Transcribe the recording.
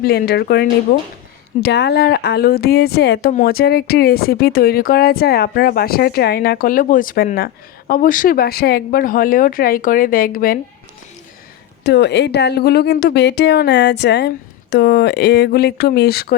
Blender করে নিব। ডাল আর আলু দিয়ে যে এত মজার একটি রেসিপি তৈরি করা যায়, আপনারা বাসায় ট্রাই না করলে বুঝবেন না। অবশ্যই বাসায় একবার হলেও ট্রাই করে দেখবেন। তো এই ডালগুলো কিন্তু বেটেও নেওয়া যায়। তো এগুলো একটু মিশ করে।